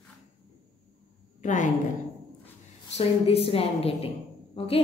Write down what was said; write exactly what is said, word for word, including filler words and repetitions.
Triangle. So in this way I am getting. Okay.